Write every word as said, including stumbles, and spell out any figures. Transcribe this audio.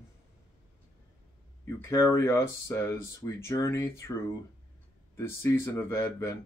You carry us as we journey through this season of Advent.